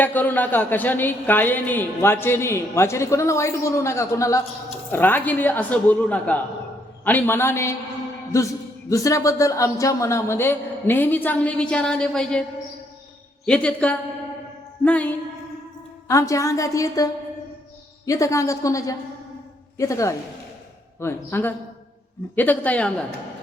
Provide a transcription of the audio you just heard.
करू नका. कशाने? कायेनी, वाचेनी. वाचेनी कोणाला वाईट बोलू नका, कोणाला राग येईल असं बोलू नका. आणि मनाने दुसऱ्याबद्दल आमच्या मनामध्ये नेहमी चांगले विचार आले पाहिजेत. येतेत का? नाही. आमच्या अंगात येतं. येतं का अंगात कोणाच्या? येतं का आई? होय, अंगात येतं का ताई अंगात?